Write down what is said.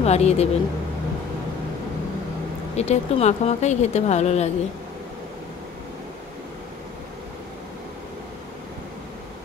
বাড়িয়ে দেবেন। এটা একটু মাখা মাখাই খেতে ভালো লাগে।